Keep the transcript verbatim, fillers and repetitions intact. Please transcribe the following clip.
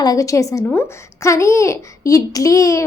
అలాగే చేశాను. కానీ ఇడ్లీ.